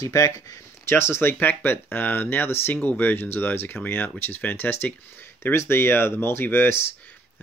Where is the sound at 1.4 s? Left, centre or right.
Left.